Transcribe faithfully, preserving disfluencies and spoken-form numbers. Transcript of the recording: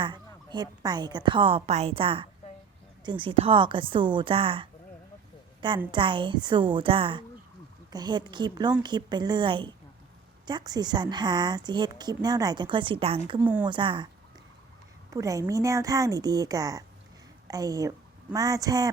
เฮ็ดไปก็ท้อไปจ้า ถึงสิท้อก็สู้จ้า กลั้นใจสู้จ้า ก็เฮ็ดคลิปลงคลิปไปเรื่อย จักสิสรรหาสิเฮ็ดคลิปแนวใดจั่งค่อยสิดังคือหมู่จ้า ผู้ใดมีแนวทางดีดีก็ ไอ้ มาแชร์